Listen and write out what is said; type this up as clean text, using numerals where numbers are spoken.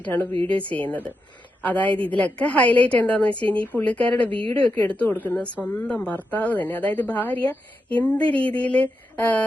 ആണ് വീഡിയോ ചെയ്യുന്നത്. അതായത് ഇതിലൊക്കെ ഹൈലൈറ്റ് എന്താന്ന് വെച്ച് കഴിഞ്ഞാൽ ഈ പുള്ളിക്കാരുടെ വീഡിയോ ഒക്കെ എടുത്തു കൊടുക്കുന്നത് സ്വന്തം ഭർത്താവ് തന്നെ. അതായത് ഭാര്യ എന്ത് രീതിയിൽ